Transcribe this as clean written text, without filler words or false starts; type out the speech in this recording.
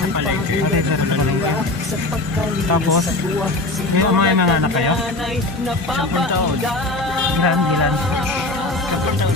Palengke. Ate, sa palengke. Tapos, may mga anak kayo? 10 taon. Ilan? Ilan? 10 taon.